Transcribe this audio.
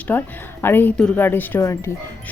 Stall আর এই দুর্গা রেস্টুরেন্টটি।